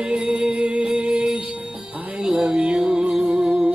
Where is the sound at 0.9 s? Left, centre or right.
Right.